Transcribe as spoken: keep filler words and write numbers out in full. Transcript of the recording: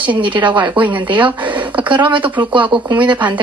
일이라고 알고 있는데요. 그러니까 그럼에도 불구하고 국민의 반대.